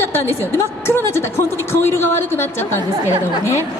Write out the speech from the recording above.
ゃったんですよ。で、真っ黒になっちゃった。本当に顔色が悪くなっちゃったんですけれどもね。